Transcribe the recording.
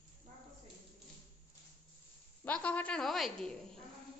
બાકો હટણ હવાઈ ગઈ હોય.